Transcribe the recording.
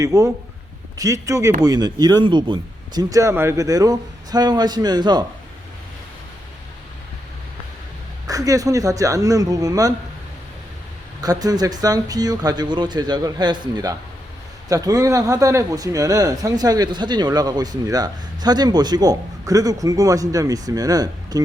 그리고 뒤쪽에 보이는 이런 부분, 진짜 말 그대로 사용하시면서 크게 손이 닿지 않는 부분만 같은 색상 PU 가죽으로 제작을 하였습니다. 자, 동영상 하단에 보시면은 상세하게도 사진이 올라가고 있습니다. 사진 보시고 그래도 궁금하신 점이 있으면은.